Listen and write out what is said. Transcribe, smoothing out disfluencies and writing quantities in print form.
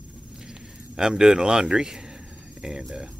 I'm doing laundry, and